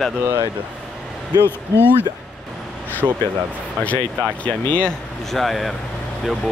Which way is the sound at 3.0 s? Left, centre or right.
Centre.